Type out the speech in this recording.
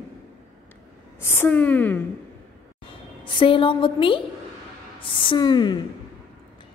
Sm. Say along with me. Sm.